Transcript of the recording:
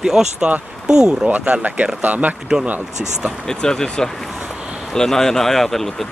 Ostaa puuroa tällä kertaa McDonaldsista. Itse asiassa olen aina ajatellut, että